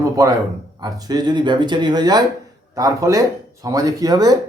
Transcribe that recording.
পরায়ণ। আর সে যদি ব্যভিচারী হয়ে যায়, তার ফলে সমাজে কী হবে?